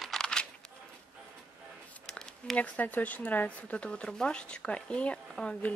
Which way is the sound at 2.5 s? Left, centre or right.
Left.